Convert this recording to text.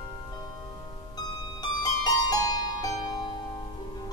(no speech)